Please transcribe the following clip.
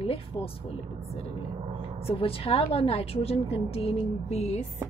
Le phospholipids le. So which have a nitrogen containing base.